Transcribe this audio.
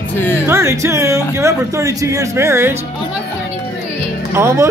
32. Give it up for 32 years marriage. Almost 33. Almost.